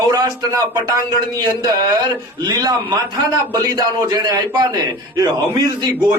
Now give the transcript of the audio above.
સૌરાષ્ટ્રના પટાંગણની અંદર લીલા માથાના બલિદાનો જેણે આપ્યા ને એ હમીરજી ગોહિલ.